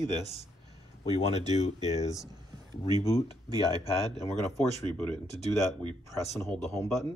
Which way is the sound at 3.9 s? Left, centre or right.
Centre.